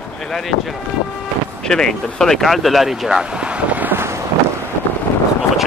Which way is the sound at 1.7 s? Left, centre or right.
Centre.